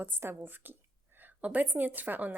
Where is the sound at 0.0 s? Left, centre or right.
Right.